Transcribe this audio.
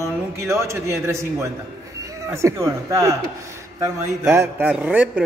Un kilo 8 tiene 350. Así que bueno, está armadito. Está re.